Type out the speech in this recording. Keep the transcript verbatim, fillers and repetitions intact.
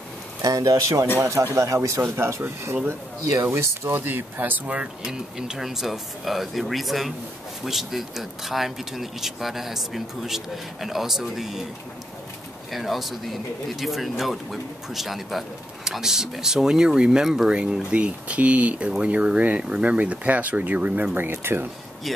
And uh, Shuan, you want to talk about how we store the password a little bit? Yeah, we store the password in, in terms of uh, the rhythm, which the, the time between each button has been pushed, and also the and also the, the different note we pushed on the button on the keypad. So when you're remembering the key, when you're re- remembering the password, you're remembering a tune. Yeah.